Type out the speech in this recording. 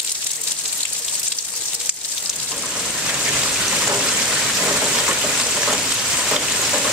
(no speech)